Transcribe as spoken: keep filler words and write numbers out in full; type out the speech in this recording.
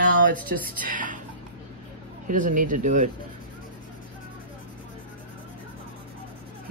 Now it's just, he doesn't need to do it.